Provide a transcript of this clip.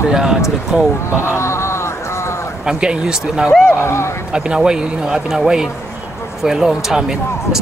To the cold, but I'm getting used to it now. But I've been away for a long time, and